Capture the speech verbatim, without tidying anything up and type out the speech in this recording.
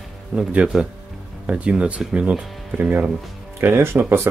Ну, где-то одиннадцать минут примерно. Конечно, по